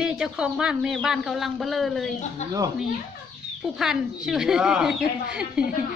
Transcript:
นี่เจ้าของบ้านนี่บ้านเขาลังเบลอเลย นี่ ผู้พันชื่อ